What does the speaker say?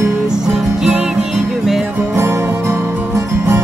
思議に夢を。